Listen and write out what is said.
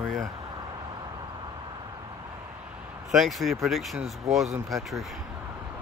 Here we go. Thanks for your predictions, Woz and Patrick.